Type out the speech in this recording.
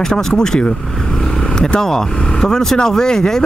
Gastar mais combustível. Então, ó, tô vendo o sinal verde, aí.